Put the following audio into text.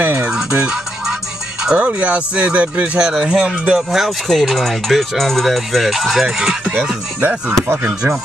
Pants, bitch. Earlier I said that bitch had a hemmed up house coat on, bitch, under that vest jacket. That's a fucking jumper.